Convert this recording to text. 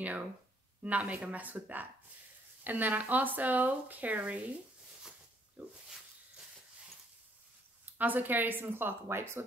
You know, not make a mess with that. And then I also carry some cloth wipes with